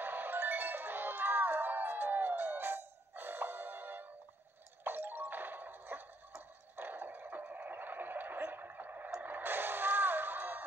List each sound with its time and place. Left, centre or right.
0.0 s music: right